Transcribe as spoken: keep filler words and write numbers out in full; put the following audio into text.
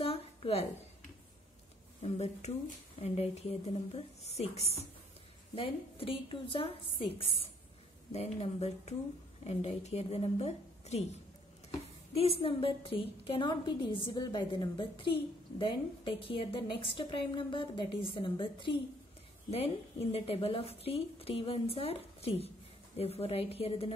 Twelve. Number two and write here the number six. Then three twos are six. Then number two and write here the number three. This number three cannot be divisible by the number three. Then take here the next prime number, that is the number three. Then in the table of three, three ones are three. Therefore write here the